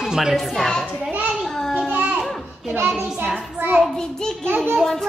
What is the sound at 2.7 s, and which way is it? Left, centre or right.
Speech, right.